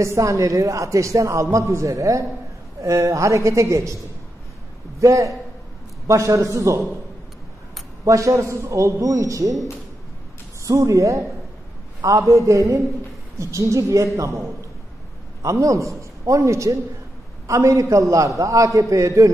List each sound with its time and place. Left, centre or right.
0.0 s a man's voice: right
5.0 s a man's voice: right
8.0 s a man's voice: right
10.7 s a man's voice: right
15.4 s a man's voice: right